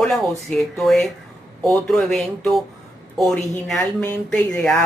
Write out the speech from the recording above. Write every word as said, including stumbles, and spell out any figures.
O si esto es otro evento originalmente ideado.